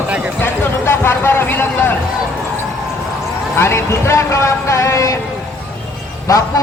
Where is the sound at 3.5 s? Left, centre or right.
Left.